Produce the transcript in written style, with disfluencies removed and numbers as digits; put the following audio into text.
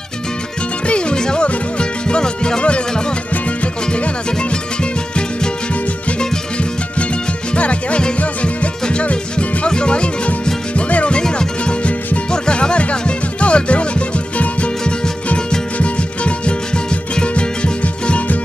Ritmo y sabor con los picaflores del amor de Cortegana Celemín. Para que baile y goce Héctor Chávez, Fausto Marín, Homero Medina, por Cajamarca, todo el Perú.